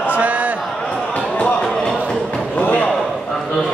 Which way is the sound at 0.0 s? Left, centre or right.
Right.